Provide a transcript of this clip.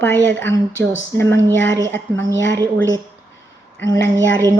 Payag ang Diyos na mangyari at mangyari ulit ang nangyari.